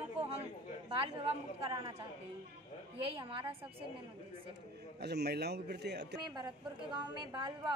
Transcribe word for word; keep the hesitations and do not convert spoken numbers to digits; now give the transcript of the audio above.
को हम बाल विवाह मुक्त कराना चाहते हैं, यही हमारा सबसे मेन उद्देश्य है। अच्छा, महिलाओं के प्रति में भरतपुर के गांव में बाल विवाह।